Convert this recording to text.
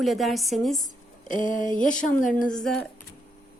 Ederseniz yaşamlarınızda.